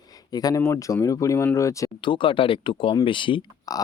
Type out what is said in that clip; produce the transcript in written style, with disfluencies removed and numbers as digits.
এখানে মোট জমির পরিমাণ রয়েছে 2 কাটার একটু কম বেশি।